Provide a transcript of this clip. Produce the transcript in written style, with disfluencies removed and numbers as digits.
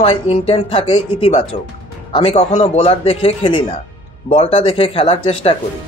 Intent থাকে ইতিবাচক। আমি কখনো বোলার দেখে খেলি না, বলটা দেখে খেলার চেষ্টা করি।